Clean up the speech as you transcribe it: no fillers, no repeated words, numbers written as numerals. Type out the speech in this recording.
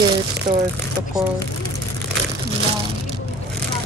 Стоит такое. Да.